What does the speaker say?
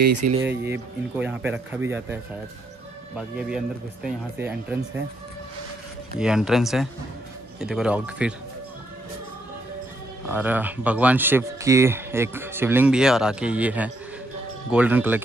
इसीलिए ये इनको यहाँ पे रखा भी जाता है शायद। बाकी अभी अंदर घुसते हैं, यहाँ से एंट्रेंस है, ये एंट्रेंस है, ये देखो रॉक फिर। और भगवान शिव की एक शिवलिंग भी है और आके ये है गोल्डन कलर।